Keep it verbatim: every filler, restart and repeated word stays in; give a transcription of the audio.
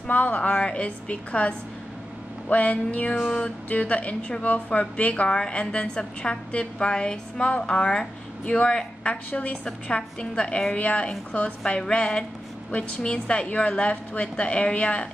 Small r is because when you do the integral for big R and then subtract it by small r, you are actually subtracting the area enclosed by red, which means that you are left with the area.